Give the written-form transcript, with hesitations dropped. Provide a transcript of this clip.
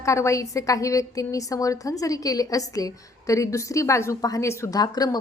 कारवाईचे काही व्यक्तींनी समर्थन जरी केले असले तरी दुसरी बाजू पाहणे सुद्धा क्रम.